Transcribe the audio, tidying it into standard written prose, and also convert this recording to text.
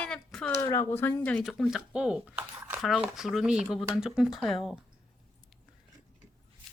파인애플하고 선인장이 조금 작고 달하고 구름이 이거보단 조금 커요.